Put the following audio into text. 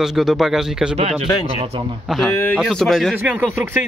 Go do bagażnika, żeby Będzie prowadzone. Aha. A co to będzie? Ze zmian konstrukcyjnych.